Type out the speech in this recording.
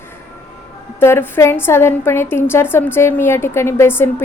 तर फ्रेंड्स, साधारणपणे 3-4 चमचे मी या ठिकाणी बेसन पीठ.